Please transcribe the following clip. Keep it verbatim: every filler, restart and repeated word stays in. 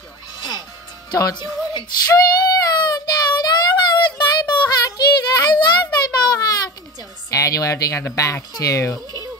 Your head. Don't. You wouldn't. Tree! Oh no, that was my mohawk either. I love my mohawk. And you everything on the back too.